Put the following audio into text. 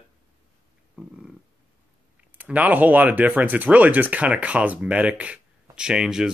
Not a whole lot of difference. It's really just kind of cosmetic changes.